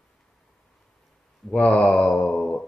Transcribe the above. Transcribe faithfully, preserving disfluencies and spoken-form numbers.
Well,